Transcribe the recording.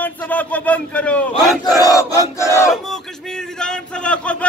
विधानसभा को बंद करो, बंद करो, बंद करो। जम्मू कश्मीर विधानसभा को।